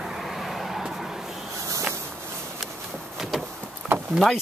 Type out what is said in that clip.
Nice.